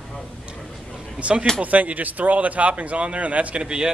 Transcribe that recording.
And some people think you just throw all the toppings on there and that's going to be it.